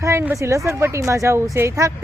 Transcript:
ખાઈને પછી લસરપટ્ટીમાં જવું છે, એ થાકતી.